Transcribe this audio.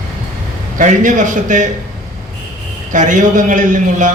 കഴിഞ്ഞ വർഷത്തെ കരയോഗങ്ങളിൽ നിന്നുള്ള